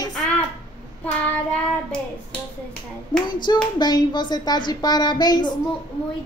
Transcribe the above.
Ah, parabéns, você está. Muito bem, você tá de parabéns. Muito.